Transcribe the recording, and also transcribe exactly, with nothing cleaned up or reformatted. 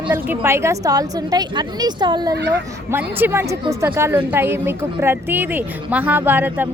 వందలకి పైగా స్టాల్స్ ఉంటాయి. అన్ని స్టాళ్ళల్లో మంచి మంచి పుస్తకాలు ఉంటాయి. మీకు ప్రతిదీ మహాభారతం.